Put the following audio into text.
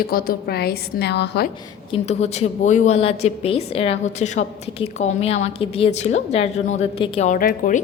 কত প্রাইস নেওয়া হয়, কিন্তু হচ্ছে বইওয়ালা যে পেজ, এরা হচ্ছে সব থেকে কমে আমাকে দিয়েছিল, যার জন্য ওদের থেকে অর্ডার করি।